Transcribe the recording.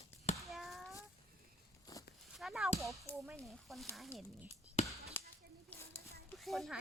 ยา แล้วดาวหัวฟูไหมนี่คนหาเห็ดนี่ คนหา